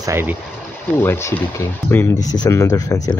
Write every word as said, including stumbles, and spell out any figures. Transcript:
صاحبي، وهادشي اللي كاين. المهم this is another fancy.